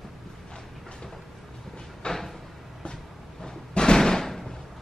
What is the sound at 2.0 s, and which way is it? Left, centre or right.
Cupboard open or close, left.